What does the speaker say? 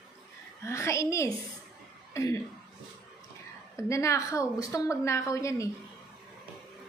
Nakakainis. Magnanakaw. Gustong magnakaw yan eh.